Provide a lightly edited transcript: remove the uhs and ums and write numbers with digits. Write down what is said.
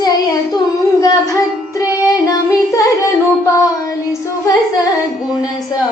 ಜಯ ತುಂಗಭದ್ರೆ ನಮಿತರನು ಪಾಲಿಸುವ ಸದ್ಗುಣ.